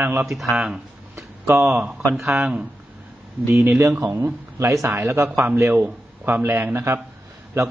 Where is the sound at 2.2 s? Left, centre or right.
Centre.